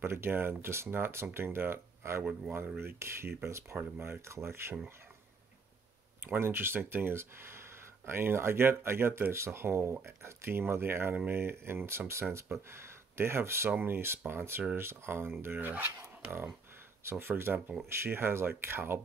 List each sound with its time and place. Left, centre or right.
0.0 s speech: right
6.2 s speech: right
17.0 s speech: right